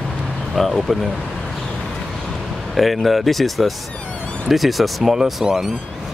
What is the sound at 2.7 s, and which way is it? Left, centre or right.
Speech, centre.